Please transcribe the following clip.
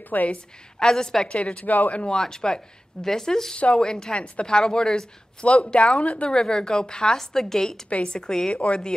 Place as a spectator to go and watch, but this is so intense. The paddleboarders float down the river, go past the gate basically, or the